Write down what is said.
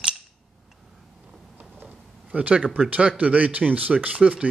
If I take a protected 18650